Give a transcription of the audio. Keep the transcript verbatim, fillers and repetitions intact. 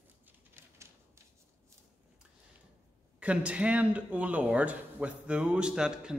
Contend, O Lord, with those that